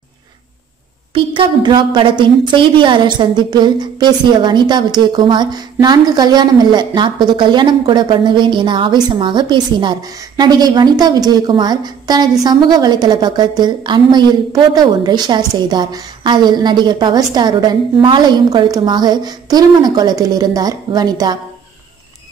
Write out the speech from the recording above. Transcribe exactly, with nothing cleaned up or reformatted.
Pickup drop படத்தின் செய்தியாளர் சந்திப்பில் பேசிய வனிதா விஜயகுமார், நான்கு கல்யாணம் இல்ல நாற்பது கல்யாணம் கூட பண்ணுவேன் என ஆவேசமாக பேசினார். நடிகை வனிதா விஜயகுமார் தனது சமூக வலைதள பக்கத்தில் அண்மையில் போட்டோ ஒன்றை ஷேர் செய்தார். அதில் நடிகர் பவர் ஸ்டாருடன் மாலையும் கழுத்துமாக திருமண கோலத்தில் இருந்தார் வனிதா.